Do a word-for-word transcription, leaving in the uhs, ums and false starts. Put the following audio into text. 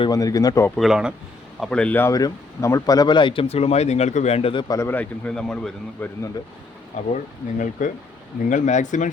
വന്നിരിക്കുന്ന ടോപ്പുകളാണ്. അപ്പോൾ എല്ലാവരും, നമ്മൾ പല പല ഐറ്റംസുകളുമായി, നിങ്ങൾക്ക് വേണ്ടത് പല പല ഐറ്റംസുകൾ നമ്മൾ വരുന്നു വരുന്നുണ്ട്. അപ്പോൾ നിങ്ങൾക്ക് നിങ്ങൾ മാക്സിമം.